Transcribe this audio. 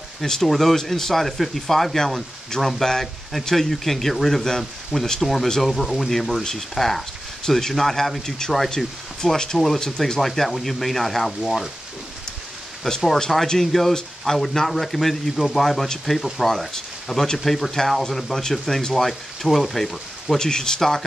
and store those inside a 55-gallon drum bag until you can get rid of them when the storm is over or when the emergency's passed, so that you're not having to try to flush toilets and things like that when you may not have water. As far as hygiene goes, I would not recommend that you go buy a bunch of paper products, a bunch of paper towels, and a bunch of things like toilet paper. What you should stock